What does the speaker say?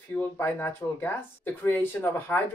Fueled by natural gas, the creation of a hydrogen.